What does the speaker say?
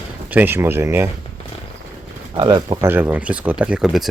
Część może nie, ale pokażę Wam wszystko tak, jak obiecywałem.